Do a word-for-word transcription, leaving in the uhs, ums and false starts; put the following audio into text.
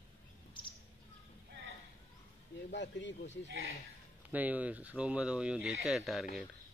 एक बार करी कोशिश। नहीं, वो शुरू में तो यूँ देखे है टारगेट।